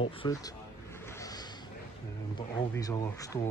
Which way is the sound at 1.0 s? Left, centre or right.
Centre.